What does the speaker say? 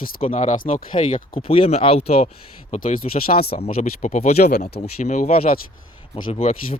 Wszystko naraz. No okej, jak kupujemy auto, no to jest duża szansa. Może być popowodziowe, na to musimy uważać. Może był jakiś